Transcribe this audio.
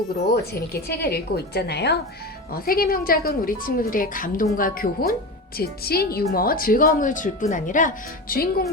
으로 재밌게 책을 읽고 있잖아요. 세계 명작은 우리 친구들의 감동과 교훈, 재치, 유머, 즐거움을 줄 뿐 아니라 주인공.